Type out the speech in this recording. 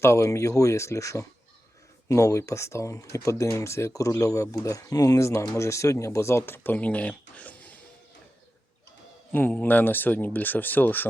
Ставимо його, якщо що. Новий поставимо і подивимося, як рульове буде. Ну, не знаю, може, сьогодні або завтра поміняємо. Ну, наверное, сьогодні більше всього, що.